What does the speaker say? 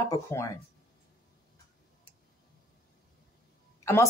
Capricorn. I'm also